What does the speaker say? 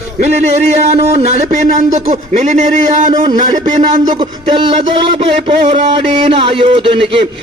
మిలినేరియాను నడిపినందుకు, మిలినేరియాను నడిపినందుకు తెల్లదొరలపై పోరాడి నా యోధునికి.